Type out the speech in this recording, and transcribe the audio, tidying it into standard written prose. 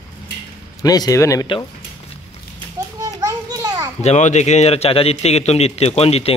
नहीं, 7 है बेटा वो। जमाओ, देख रहे हैं जरा, चाचा जीतते कि तुम जीतते हो, कौन जीतेगा?